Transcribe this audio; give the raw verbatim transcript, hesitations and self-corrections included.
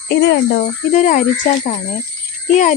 ഇത് കണ്ടോ, ഇതൊരു അരിച്ചാക്കാണ്. ഈ.